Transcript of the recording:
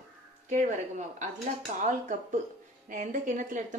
கேழ்வரகு மாவு. அதில் 1/4 கப்பு, நான் எந்த கிண்ணத்தில் எடுத்து